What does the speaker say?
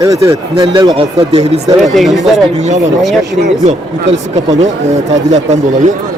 Evet, tüneller var, altta dehlizler var. Evet, dehlizler var. İnanılmaz bir dünya var. Manyak bir dehliz. Yok, yukarısı kapalı tadilattan dolayı.